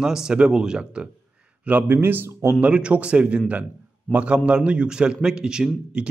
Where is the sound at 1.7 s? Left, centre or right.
Right.